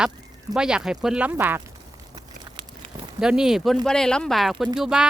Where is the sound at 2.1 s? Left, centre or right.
Centre.